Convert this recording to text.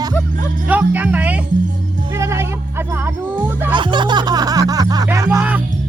ยกจังไหน พี่ละไทยกินอ่ะสาธุสาธุ แม่นบ่